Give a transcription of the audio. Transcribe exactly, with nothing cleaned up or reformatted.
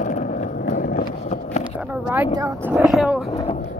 Gotta ride down to the hill.